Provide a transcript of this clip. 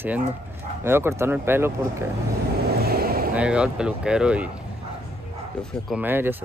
Haciendo. Me voy a cortar el pelo porque no ha llegado el peluquero y yo fui a comer y hacer.